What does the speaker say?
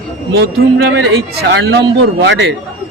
মধ্যমগ্রামের এই 4 নম্বর ওয়ার্ডের